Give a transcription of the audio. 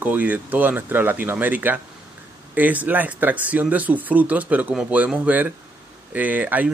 Y de toda nuestra Latinoamérica es la extracción de sus frutos, pero como podemos ver, hay